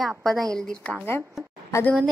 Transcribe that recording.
அப்போ தான் எழுதியிருக்காங்க. அது வந்து.